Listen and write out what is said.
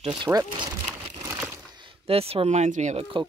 Just ripped. This reminds me of a